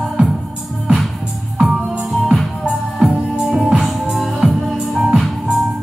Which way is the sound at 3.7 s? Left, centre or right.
Centre.